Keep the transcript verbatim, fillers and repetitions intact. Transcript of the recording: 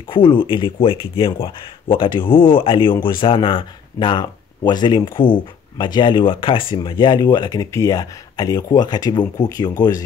Ikulu ilikuwa ikijengwa. Wakati huo aliongozana na Waziri Mkuu Majaliwa Kassim Majaliwa, lakini pia aliyekuwa katibu mkuu kiongozi.